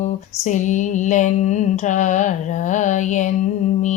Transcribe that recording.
சில்லென்றழையன்.